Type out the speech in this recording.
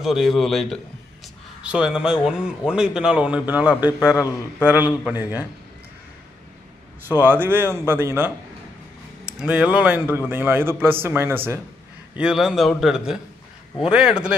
ஒரு 20 light. So இந்த மாதிரி ஒன்றுக்கு பின்னால் ஒன்றுக்கு பின்னால் அப்படியே பேரலல் பண்ணியிருக்கேன். ஸோ அதுவே வந்து பார்த்திங்கன்னா இந்த எல்லோ லைன் இருக்குது பார்த்தீங்களா, இது ப்ளஸ்ஸு மைனஸு. இதுலேருந்து அவுட் எடுத்து ஒரே இடத்துல.